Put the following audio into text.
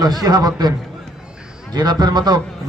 শিহাবুদ্দিন জিরাফের মতো।